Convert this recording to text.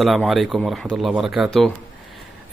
Assalamu alaykum warahmatullahi wabarakatuh.